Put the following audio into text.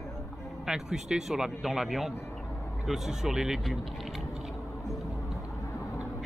Incrusté dans la viande et aussi sur les légumes.